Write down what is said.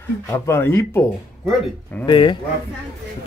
Hapana, ipo. Kweli? 네. Wapi?